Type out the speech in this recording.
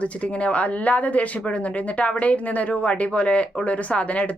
ഇങ്ങനെ വല്ലാതെ ദേഷ്യപ്പെടുന്നുണ്ട്. എന്നിട്ട് അവിടെ ഇരുന്നൊരു വടി പോലെ ഉള്ളൊരു സാധനം എടുത്ത്.